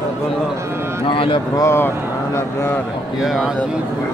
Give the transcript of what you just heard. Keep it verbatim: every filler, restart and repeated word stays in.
Ma'al ebrar. Ya Aziz.